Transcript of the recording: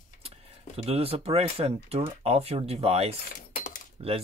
To do this operation, turn off your device. Let's